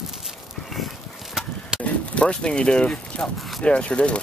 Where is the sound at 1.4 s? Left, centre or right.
Centre.